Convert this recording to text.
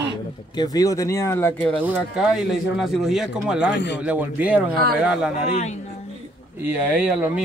Que Figo tenía la quebradura acá y le hicieron la cirugía como al año. Le volvieron a pegar la nariz. Y a ella lo mismo.